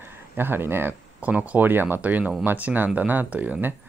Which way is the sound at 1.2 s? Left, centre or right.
Right.